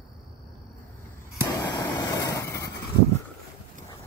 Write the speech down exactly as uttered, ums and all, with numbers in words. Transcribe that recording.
(no speech)